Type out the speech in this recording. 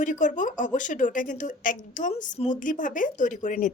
তৈরি করব। অবশ্যই ডোটা কিন্তু একদম স্মুথলিভাবে তৈরি করে নিতে।